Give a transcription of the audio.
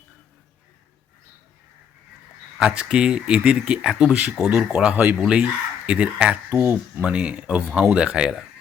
আজকে এদেরকে এত বেশি কদর করা হয় বলেই এদের এত মানে ভাঁও দেখায় এরা।